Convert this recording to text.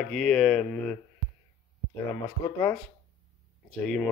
Aquí en las mascotas. Seguimos.